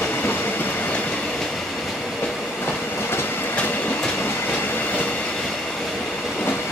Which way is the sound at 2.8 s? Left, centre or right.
Left.